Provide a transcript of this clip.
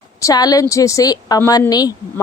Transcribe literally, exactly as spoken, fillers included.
Challenge చేసి అమర్ని.